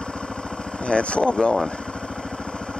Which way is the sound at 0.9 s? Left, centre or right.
Left.